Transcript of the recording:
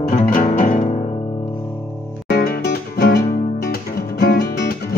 (no speech)